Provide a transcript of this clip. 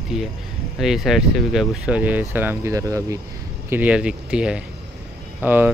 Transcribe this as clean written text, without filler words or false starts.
है। और ये साइड से भी गैबुशाह अलैहिस्सलाम की दरगाह भी क्लियर दिखती है। और।